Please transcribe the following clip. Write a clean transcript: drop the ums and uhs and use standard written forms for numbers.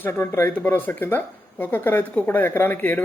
రైతు భరోసా కింద ఒక్కొక్క రైతుకు కూడా ఎకరానికి 7